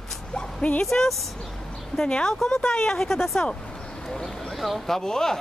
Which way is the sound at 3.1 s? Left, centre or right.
Centre.